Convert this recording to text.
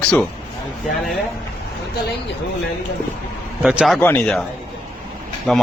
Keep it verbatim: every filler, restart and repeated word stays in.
શું? તો ચા કોની ચા?